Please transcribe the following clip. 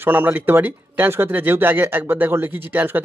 সমান আমরা লিখতে পারি tan square theta. যেহেতু আগে একবার দেখো লিখেছি ট্যান স্কোয়ার।